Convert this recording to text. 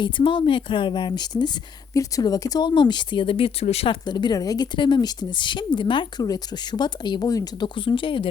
Eğitim almaya karar vermiştiniz. Bir türlü vakit olmamıştı ya da bir türlü şartları bir araya getirememiştiniz. Şimdi Merkür Retro Şubat ayı boyunca 9. evde.